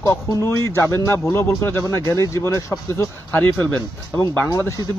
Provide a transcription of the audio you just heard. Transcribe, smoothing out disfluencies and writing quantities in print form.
কখনোই যাবেন না, ভুলও ভুল করে যাবেন না, গেলেই জীবনের সবকিছু হারিয়ে ফেলবেন। এবং বাংলাদেশে।